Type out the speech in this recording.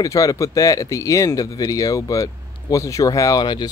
I'm going to try to put that at the end of the video, but wasn't sure how, and I just